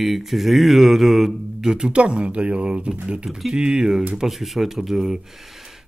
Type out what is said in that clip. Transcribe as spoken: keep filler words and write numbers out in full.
Que j'ai eu de, de, de tout temps, d'ailleurs, de, de tout petit. Je pense que ça va être de,